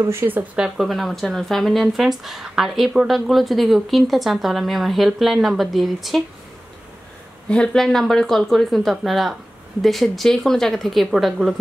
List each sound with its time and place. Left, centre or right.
0.0 s speech: right
0.6 s speech: centre
7.4 s speech: centre